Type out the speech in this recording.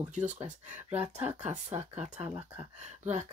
Of Jesus Christ. Rataka sakatalaka.